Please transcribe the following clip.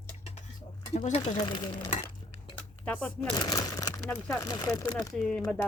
Nag-usap to sa bigay nila. Tapos nagkwento na si Madam.